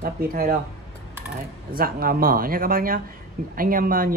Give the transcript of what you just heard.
Lắp vịt hai đầu. Đấy, dạng mở nha các bác nhá. Anh em.